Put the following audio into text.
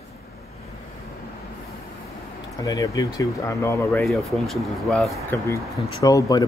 And then your Bluetooth and normal radio functions as well can be controlled by the